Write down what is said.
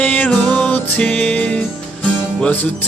รู้ที ว่าสุด